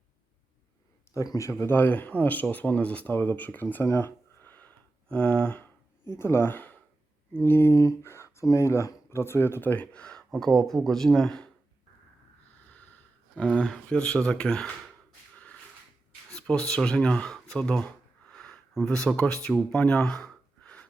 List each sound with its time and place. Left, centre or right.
1.1 s speech: left
3.9 s a sound: left
6.1 s speech: left; by 11.4 s centre
12.7 s sniff: left
13.3 s speech: centre
16.3 s speech: centre
19.7 s a sound: centre